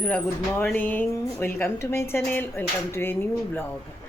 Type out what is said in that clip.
Good morning, welcome to my channel, welcome to a new blog.